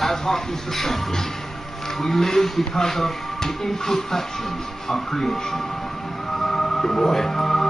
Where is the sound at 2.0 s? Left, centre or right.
Centre.